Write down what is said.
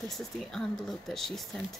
This is the envelope that she sent.